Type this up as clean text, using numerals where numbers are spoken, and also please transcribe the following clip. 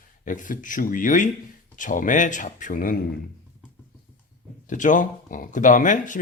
X축 위의 점의 좌표는 됐죠? 그 다음에.